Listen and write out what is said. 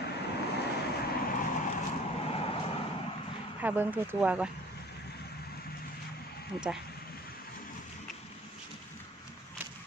พาเบิ่งทั่วๆ ก่อน นี่จ้ะ